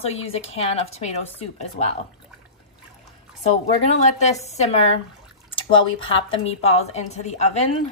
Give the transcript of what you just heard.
Use a can of tomato soup as well. So we're gonna let this simmer while we pop the meatballs into the oven.